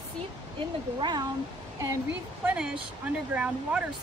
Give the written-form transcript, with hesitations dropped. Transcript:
Seep in the ground and replenish underground water.